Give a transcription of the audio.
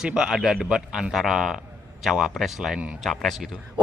Sih Pak, ada debat antara cawapres lain capres gitu?